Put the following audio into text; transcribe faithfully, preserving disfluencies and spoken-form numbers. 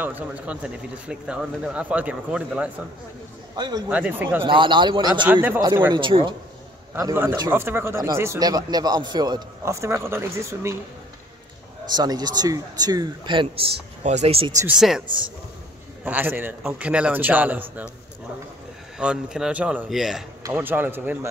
So much content if you just flick that on. I thought I was getting recorded, the lights on. I didn't know you I didn't think I was. Nah, nah, I didn't want to intrude. I've, I've never I didn't want to intrude. Record, bro. I'm not, off the record don't exist with me. never, Never unfiltered. Off the record don't exist with me. Sonny, just two, two pence, or as they say, two cents. On I say that. On Canelo and Charlo. No. On Canelo Charlo? Yeah. I want Charlo to win, man.